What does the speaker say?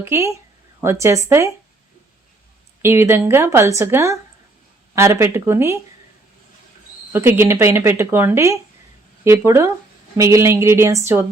వచ్చేస్తాయి. ఈ విధంగా పల్చగా అరపెట్టుకుని ఒక గిన్నె పైన పెట్టుకోండి. ఇప్పుడు మిగిలిన ఇంగ్రీడియంట్స్ చూద్దాం.